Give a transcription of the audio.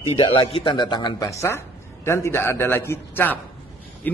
Tidak lagi tanda tangan basah dan tidak ada lagi cap.